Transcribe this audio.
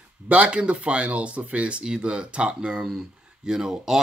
Back in the finals to face either Tottenham, you know,